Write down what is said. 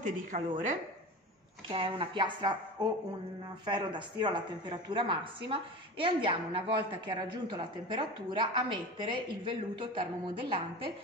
Di calore, che è una piastra o un ferro da stiro alla temperatura massima, e andiamo, una volta che ha raggiunto la temperatura, a mettere il velluto termomodellante.